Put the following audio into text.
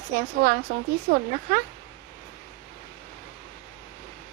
แสงสว่างสูงที่สุดนะคะ